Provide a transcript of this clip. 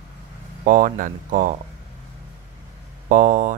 ပေႃးၼၼ်ၵေႃႈ ပေႃး